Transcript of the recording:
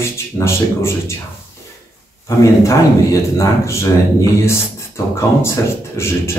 Naszego życia. Pamiętajmy jednak, że nie jest to koncert życzeń.